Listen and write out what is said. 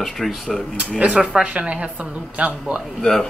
The streets up, you feel It's refreshing to have some new young boys. Definitely.